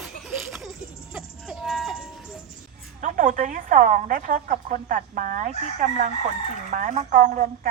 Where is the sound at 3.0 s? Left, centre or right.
Right.